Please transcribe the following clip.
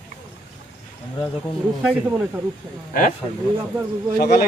আমরা যখন রূপসায় গেছে মনে হয় স্যার, রূপসায়। হ্যাঁ? সকালে।